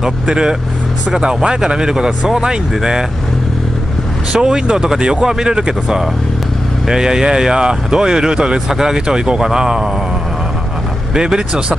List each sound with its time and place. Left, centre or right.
0.0 s speech: centre
4.3 s speech: centre
11.1 s speech: centre